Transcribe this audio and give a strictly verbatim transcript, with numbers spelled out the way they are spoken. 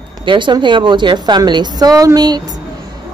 There's something about your family soulmate.